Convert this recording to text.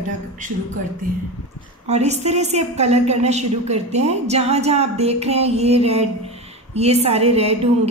शुरू करते हैं और इस तरह से अब कलर करना शुरू करते हैं। जहाँ जहाँ आप देख रहे हैं ये रेड, ये सारे रेड होंगे।